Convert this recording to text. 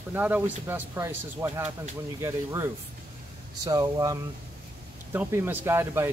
But not always the best price is what happens when you get a roof. So don't be misguided by a